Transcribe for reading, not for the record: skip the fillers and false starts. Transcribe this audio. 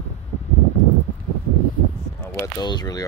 How wet those really